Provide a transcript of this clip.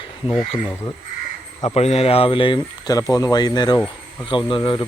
നോക്കുന്നത്. അപ്പോൾ ഞാൻ രാവിലെയും ചിലപ്പോൾ ഒന്ന് വൈകുന്നേരമോ ഒക്കെ ഒന്ന് ഒരു.